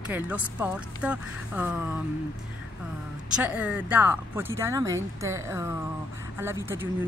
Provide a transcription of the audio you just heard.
Che lo sport dà quotidianamente alla vita di ognuno.